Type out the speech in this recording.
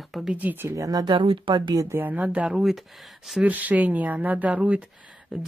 Победителей. Она дарует победы, она дарует свершения, она дарует.